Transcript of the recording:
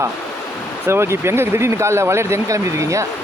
சரி, ஓகே. இப்போ எங்கே திடீர்னு காலைல விளையாட்டு எங்கே கிளம்பிட்டு இருக்கீங்க?